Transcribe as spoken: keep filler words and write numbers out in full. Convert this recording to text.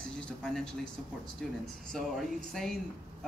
Is used to financially support students. So are you saying